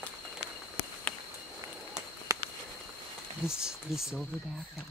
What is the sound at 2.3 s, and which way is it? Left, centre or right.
Walk, right.